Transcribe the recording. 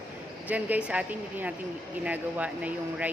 Diyan guys, sa atin hindi natin ginagawa na yung rice.